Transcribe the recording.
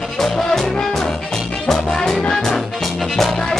(no speech)